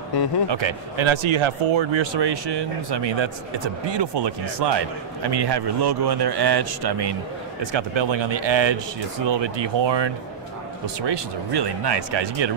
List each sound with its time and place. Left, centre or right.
0.5 s speech: right